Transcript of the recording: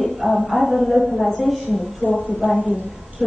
Either localization of TOR through binding to